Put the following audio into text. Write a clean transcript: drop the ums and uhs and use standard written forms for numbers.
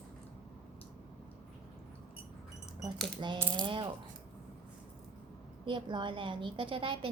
ก็เสร็จแล้ว เรียบร้อยแล้วนี้ก็จะได้เป็น